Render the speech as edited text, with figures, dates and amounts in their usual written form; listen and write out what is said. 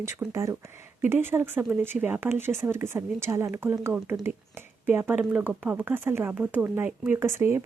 ఎంచుకుంటారు. విదేశాలకు సంబంధించి వ్యాపారాలు చేసేవారికి సమయం చాలా అనుకూలంగా ఉంటుంది. వ్యాపారంలో గొప్ప అవకాశాలు రాబోతూ ఉన్నాయి. మీ యొక్క శ్రేయ.